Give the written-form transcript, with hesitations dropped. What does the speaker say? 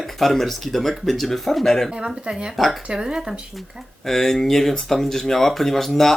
Farmerski domek, będziemy farmerem. Ja mam pytanie. Tak. Czy ja będę miała tam świnkę? Nie wiem, co tam będziesz miała, ponieważ na